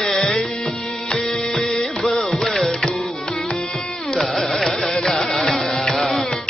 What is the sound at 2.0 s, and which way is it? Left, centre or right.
Music, centre.